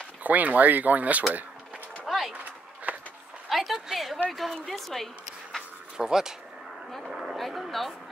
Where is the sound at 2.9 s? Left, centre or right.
Right.